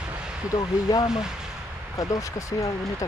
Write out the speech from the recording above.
Такі довгі ями, така дошка стояла, вони так.